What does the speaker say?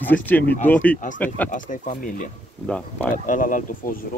10.000, 2. Asta e familie. Da, ăla altul fost.